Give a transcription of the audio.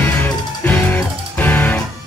(no speech)